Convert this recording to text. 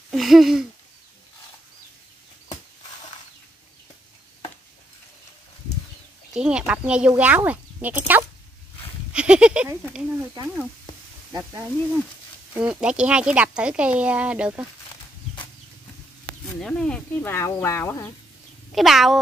Chỉ nghe bập nghe vô gáo rồi, nghe cái cốc. Thấy sao cái nó hơi trắng không? Đập ra biết không? Ừ, để chị hai chị đập thử cây được không? Nếu nó cái bào bào hả? Cái bào.